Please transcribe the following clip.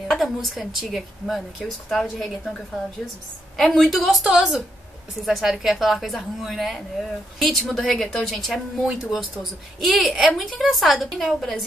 Cada música antiga, mano, que eu escutava de reggaeton, que eu falava, Jesus, é muito gostoso. Vocês acharam que eu ia falar coisa ruim, né? Não. O ritmo do reggaeton, gente, é muito gostoso. E é muito engraçado, né? O Brasil.